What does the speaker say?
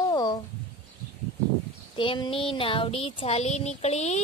તેમની નાવડી ચાલી નીકળી.